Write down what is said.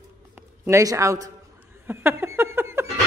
Nee, is oud.